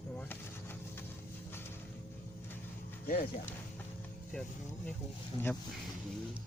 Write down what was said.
หัว เด้อเสียบ เสียบอยู่ในหู นี่ครับ